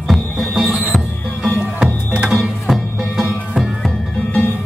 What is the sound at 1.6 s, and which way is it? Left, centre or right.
Music, centre.